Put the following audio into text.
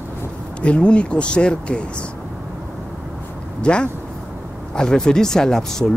El único ser que es. Ya, al referirse al absoluto,